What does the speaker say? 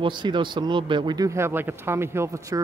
We'll see those a little bit. We do have like a Tommy Hilfiger.